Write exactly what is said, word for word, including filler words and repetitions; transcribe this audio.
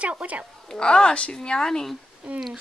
Watch out, watch out. Oh, she's yawning. Mm.